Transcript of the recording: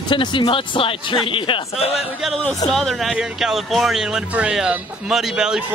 Tennessee mudslide tree. Yeah. So we got a little southern out here in California and went for a muddy belly flip.